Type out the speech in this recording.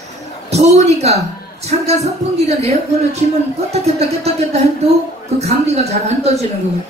더우니까 잠깐 선풍기든 에어컨을 키면 껐다 켰다 켰다 켰다 해도 그 감기가 잘 안 떠지는 것 같아요.